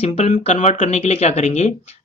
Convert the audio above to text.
simple में convert करने के लिए क्या करेंगे,